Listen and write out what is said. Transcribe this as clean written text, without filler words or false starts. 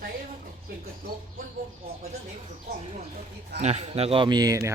นะแล้วก็มีเนี่ย